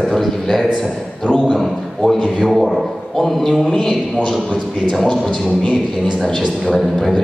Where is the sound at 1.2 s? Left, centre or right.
Centre.